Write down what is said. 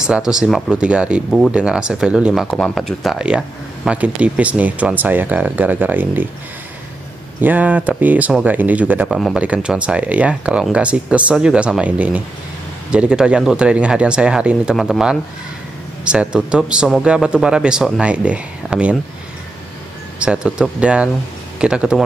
153.000 dengan aset value 5,4 juta ya. Makin tipis nih cuan saya gara-gara Indi. Ya, tapi semoga Indi juga dapat membalikan cuan saya ya. Kalau enggak sih kesel juga sama Indi ini. Jadi kita aja untuk trading harian saya hari ini teman-teman. Saya tutup, semoga batubara besok naik deh. Amin. Saya tutup dan kita ketemu.